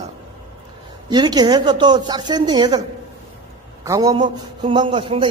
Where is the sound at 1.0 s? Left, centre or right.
Centre.